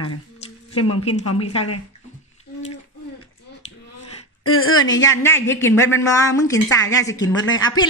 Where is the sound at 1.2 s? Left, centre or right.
Left.